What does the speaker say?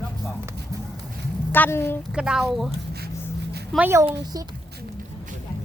กันเกลา มะยงชิด